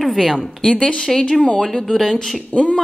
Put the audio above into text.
Fervendo e deixei de molho durante 1